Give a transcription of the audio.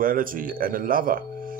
And a lover.